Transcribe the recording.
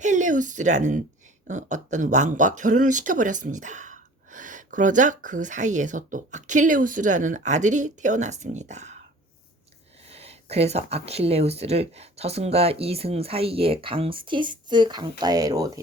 펠레우스라는 어떤 왕과 결혼을 시켜버렸습니다. 그러자 그 사이에서 또 아킬레우스라는 아들이 태어났습니다. 그래서 아킬레우스를 저승과 이승 사이의 강 스티스 강가에로